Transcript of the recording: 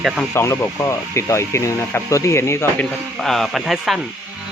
จะทำสองระบบก็ติดต่ออีกทีนึงนะครับ ตัวที่เห็นนี่ก็เป็น พันท้ายสั้น